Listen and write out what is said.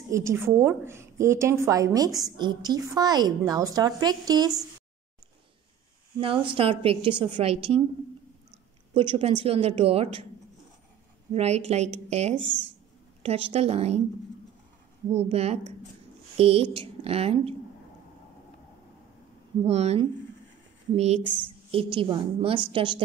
84. 8 and 5 makes 85. Now start practice. Now start practice of writing. Put your pencil on the dot. Write like S. Touch the line. Go back. 8 and 1 makes 81. Must touch the